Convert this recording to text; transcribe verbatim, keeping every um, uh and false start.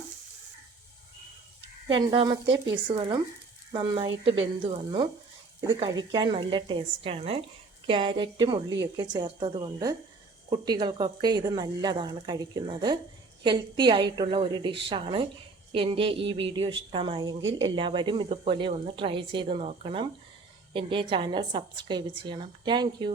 രണ്ടാമത്തെ പീസുകളും നന്നായിട്ട് വെന്ത് വന്നു. ഇത് കഴിക്കാൻ നല്ല ടേസ്റ്റാണ്. ക്യാരറ്റും ഉള്ളിയൊക്കെ ചേർത്തത് കൊണ്ട് കുട്ടികൾക്കൊക്കെ ഇത് നല്ലതാണ് കഴിക്കുന്നത്. ഹെൽത്തി ആയിട്ടുള്ള ഒരു ഡിഷാണ്. എന്റെ ഈ വീഡിയോ ഇഷ്ടമായെങ്കിൽ എല്ലാവരും ഇതുപോലെ ഒന്ന് ട്രൈ ചെയ്ത് നോക്കണം. എന്റെ ചാനൽ സബ്സ്ക്രൈബ് ചെയ്യണം. Thank.